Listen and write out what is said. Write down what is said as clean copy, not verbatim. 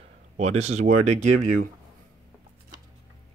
Well, this is where they give you.